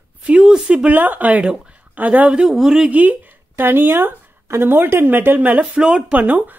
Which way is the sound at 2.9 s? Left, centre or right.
Centre.